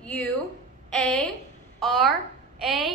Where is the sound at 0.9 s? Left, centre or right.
Centre.